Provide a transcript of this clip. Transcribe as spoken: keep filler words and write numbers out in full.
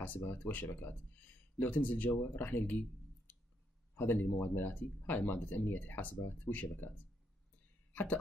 الحاسبات والشبكات. لو تنزل جوا راح نلقي هذا اللي المواد مالاتي، هاي مادة أمنية الحاسبات والشبكات. حتى.